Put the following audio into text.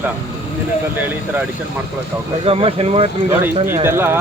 ಮುಂದಿನ ದಿನಗಳಲ್ಲಿ ಹೇಳಿ ಈ ಥರ ಅಡಿಷನ್ ಮಾಡ್ಕೊಳಕ್ಕೆ ಅವಕಾಶ. ನೋಡಿ, ಇದೆಲ್ಲ.